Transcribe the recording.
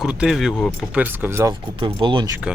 Крутив його, попирскав, взяв, купив балончика.